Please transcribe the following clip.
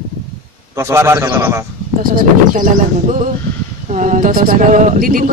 10-12 खेताला। 10-12 खेताला मुबा। 10-12 दिनको।